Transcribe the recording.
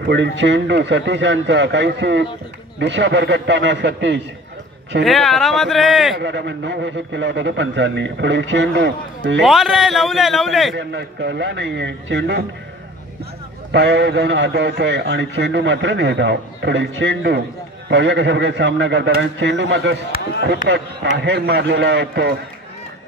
पुढील चेंडू सतीश यांचा, काहीशी दिशा भरकटताना सतीश. ए, आरामात रे. नो घोषित केला होता तो पंचांनी. पुढील चेंडू बॉल रे, लवले लवले. यांना कळला नाहीये, चेंडू पायावर जाऊन आदळतोय आणि चेंडू मात्र निर्धाव. पुढील चेंडू पाहूया कशा प्रकारे सामना करतात आणि चेंडू मात्र खूपच बाहेर मारलेला आहे तो.